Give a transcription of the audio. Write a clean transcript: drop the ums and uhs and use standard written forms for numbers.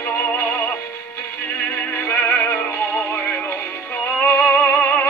Libero e lontano.